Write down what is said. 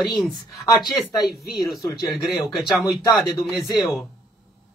Părinți, acesta-i virusul cel greu, căci am uitat de Dumnezeu.